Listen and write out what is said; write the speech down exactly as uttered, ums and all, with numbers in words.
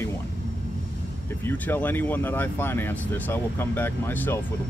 Anyone. If you tell anyone that I financed this, I will come back myself with a